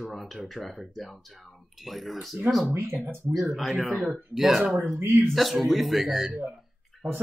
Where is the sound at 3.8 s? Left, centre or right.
Right.